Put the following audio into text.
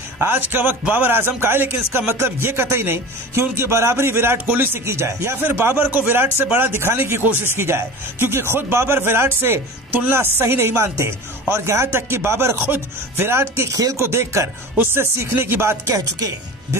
आज का वक्त बाबर आजम का है, लेकिन इसका मतलब ये कतई नहीं कि उनकी बराबरी विराट कोहली से की जाए या फिर बाबर को विराट से बड़ा दिखाने की कोशिश की जाए, क्योंकि खुद बाबर विराट से तुलना सही नहीं मानते और यहाँ तक कि बाबर खुद विराट के खेल को देखकर उससे सीखने की बात कह चुके हैं।